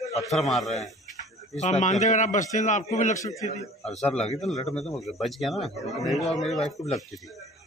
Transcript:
पत्थर मार रहे हैं। आप मानते अगर आप बचते हैं तो आपको भी लग सकती थी। और सर लगी तो लट में तो बच गया ना, मेरे को और मेरी वाइफ को भी लगती थी।